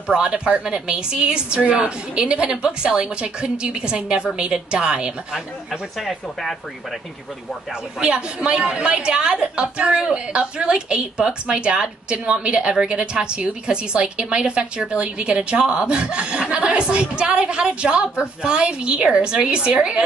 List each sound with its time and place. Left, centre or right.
0.1 s a woman's voice: right
5.7 s speech: centre
8.0 s a woman's voice: right